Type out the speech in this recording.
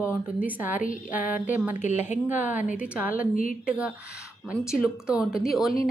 బాగుంటుంది. శారీ అంటే మనకి లెహెంగా అనేది చాలా నీట్గా మంచి లుక్తో ఉంటుంది. ఓన్లీ.